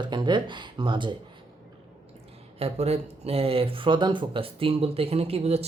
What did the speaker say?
কেন্দ্রের মাঝে। এরপরে প্রধান ফোকাস 3 বলতে এখানে কি বোঝাচ্ছে?